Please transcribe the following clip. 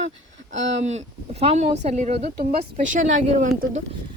Form ಹೌಸಲ್ಲಿರೋದು ತುಂಬ special ಆಗಿರುವಂಥದ್ದು.